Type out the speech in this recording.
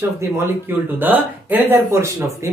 Of the molecule to the another portion of the.